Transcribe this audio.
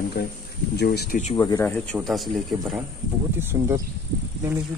का जो स्टेचू वगैरह है, छोटा से लेके बड़ा, बहुत ही सुंदर।